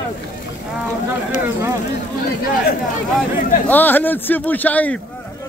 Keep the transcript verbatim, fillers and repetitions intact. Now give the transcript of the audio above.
أهلا سي بوشعيب.